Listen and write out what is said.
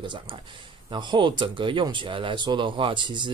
个伤害。然后整个用起来来说的话，其实。